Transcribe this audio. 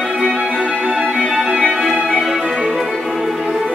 (no speech)